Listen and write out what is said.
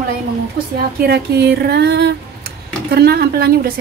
Mulai mengukus ya, kira-kira karena ampelanya udah saya